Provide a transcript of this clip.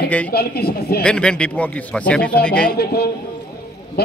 गई, भिन्न भिन्न डिपुओं की समस्या भी सुनी गई।